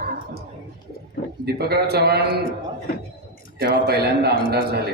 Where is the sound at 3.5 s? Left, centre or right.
Right.